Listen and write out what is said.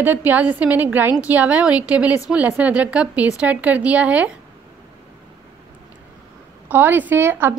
अदद प्याज इसे मैंने ग्राइंड किया हुआ है और 1 टेबल स्पून लहसुन अदरक का पेस्ट ऐड कर दिया है। और इसे अब